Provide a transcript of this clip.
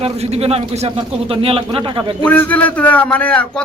বেশি দিবেন। আমি কইছি আপনার কবুতর নিয়ে লাগবে না, টাকা ব্যাগ। উনি দিলে তো মানে।